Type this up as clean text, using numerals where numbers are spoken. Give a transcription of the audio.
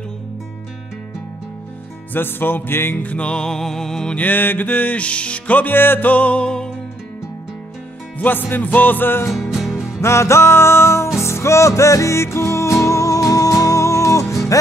Ze swą piękną niegdyś kobietą, własnym wozem na dans w hoteliku.